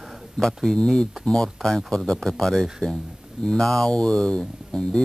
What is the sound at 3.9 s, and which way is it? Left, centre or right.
Speech, centre.